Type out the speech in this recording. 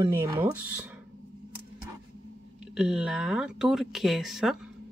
Ponemos la turquesa.